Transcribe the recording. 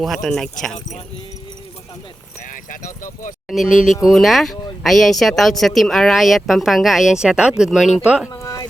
Buhat nag-champion. Nililiko na. Ayan, shout out sa Team Arayat Pampanga. Ayan, shout out. Good morning po.